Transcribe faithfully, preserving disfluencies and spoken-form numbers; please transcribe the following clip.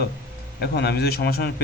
এখন আমি যদি সমান সমান।